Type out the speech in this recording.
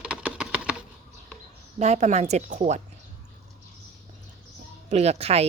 ได้ประมาณ 7 ขวด เปลือกไข่